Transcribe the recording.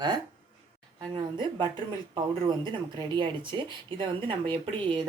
அங்கே வந்து butter milk powder வந்து நமக்கு ரெடி ஆகிடுச்சு. இதை வந்து நம்ம எப்படி